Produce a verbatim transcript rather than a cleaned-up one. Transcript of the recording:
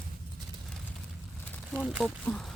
วนอบ.